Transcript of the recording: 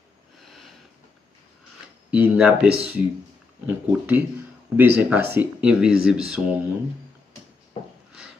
Inapèsi yon kote, ou bezwen pase envizib sou yon moun.